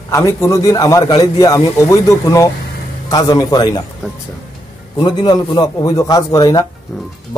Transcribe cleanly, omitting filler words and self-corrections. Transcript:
আমি কোনোদিন আমার গাড়ি দিয়ে আমি অবৈধ কোনো কাজ আমি করাই না। আচ্ছা। কোনোদিনও আমি কোনো অবৈধ কাজ করাই না।